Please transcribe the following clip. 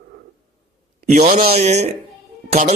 യോനായെ കടൽ